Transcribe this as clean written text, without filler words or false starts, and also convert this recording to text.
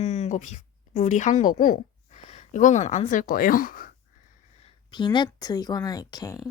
거 무리한 거고 이거는 안 쓸 거예요. 비네트 이거는 이렇게.